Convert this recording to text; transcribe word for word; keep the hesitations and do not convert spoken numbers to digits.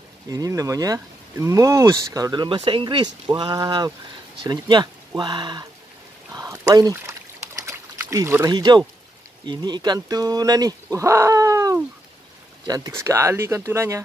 Ini namanya moose kalau dalam bahasa Inggris. Wow. Selanjutnya, wah, apa ini? Ih, warna hijau. Ini ikan tuna nih. Wow, cantik sekali ikan tunanya.